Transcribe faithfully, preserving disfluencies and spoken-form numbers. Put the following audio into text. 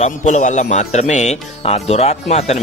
తలంపుల వల్ల మాత్రమే ఆ దురాత్మ అతని.